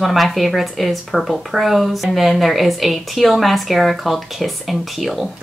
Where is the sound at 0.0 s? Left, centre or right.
Centre.